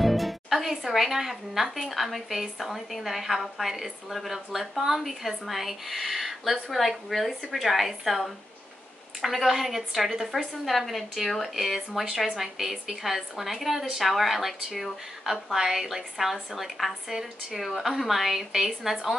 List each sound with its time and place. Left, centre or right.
0.0 s speech: centre